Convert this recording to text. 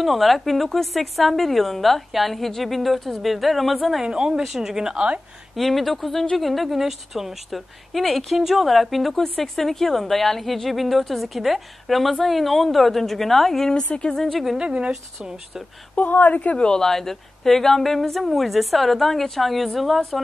Olarak 1981 yılında yani Hicri 1401'de Ramazan ayının 15. günü ay, 29. günde güneş tutulmuştur. Yine ikinci olarak 1982 yılında yani Hicri 1402'de Ramazan ayının 14. günü ay, 28. günde güneş tutulmuştur. Bu harika bir olaydır. Peygamberimizin mucizesi aradan geçen yüzyıllar sonra